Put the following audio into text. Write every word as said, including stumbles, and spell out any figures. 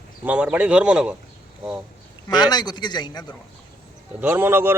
মামার বাড়ি ধর্মনগর। ও। মা নাই, গতিকে যাই না ধর্মনগর। ধর্মনগর।